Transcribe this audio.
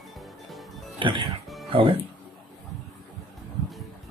Till here. Okay.